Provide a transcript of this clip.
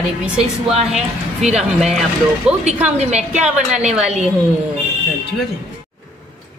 विशेष हुआ है। फिर मैं आप लोगों को दिखाऊंगी मैं क्या बनाने वाली हूँ। ঠিক আছে।